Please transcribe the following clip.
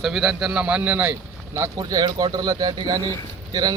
संविधान त्यांना मान्य नाही. नागपूरच्या हेडक्वार्टरला त्या ठिकाणी तिरंगा.